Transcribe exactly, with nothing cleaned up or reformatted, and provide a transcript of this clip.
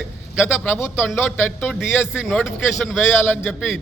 గత ప్రభుత్వంలో TET DSC notification వేయాలని చెప్పి.